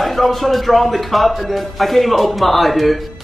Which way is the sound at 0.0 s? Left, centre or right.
Centre.